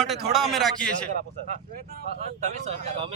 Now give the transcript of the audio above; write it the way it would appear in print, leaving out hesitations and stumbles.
માટે થોડા અમે રાખીએ છીએ. તમે.